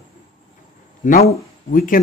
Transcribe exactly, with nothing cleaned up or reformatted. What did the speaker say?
Now we can.